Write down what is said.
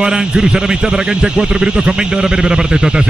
Varane cruza la mitad de la cancha, 4 minutos con 20 de la primera parte. Esto está